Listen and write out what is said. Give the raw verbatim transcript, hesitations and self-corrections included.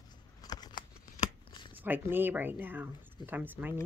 It's like me right now. Sometimes my knee.